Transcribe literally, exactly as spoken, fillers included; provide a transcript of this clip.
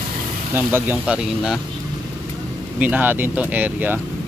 Ng Bagyong Carina. Binaha din tong area.